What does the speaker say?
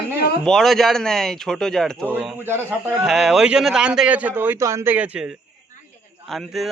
বড় জার নেই, ছোট জার তো। হ্যাঁ, ওই জন্য তো আনতে গেছে তো, ওই তো আনতে গেছে, আনতে।